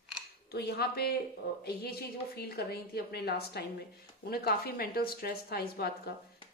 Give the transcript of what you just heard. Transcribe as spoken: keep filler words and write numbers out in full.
तो यहाँ पे ये चीज वो फील कर रही थी अपने लास्ट टाइम में, उन्हें काफी मेंटल स्ट्रेस था इस बात का।